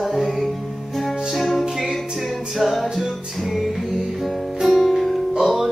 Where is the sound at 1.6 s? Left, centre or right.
Centre.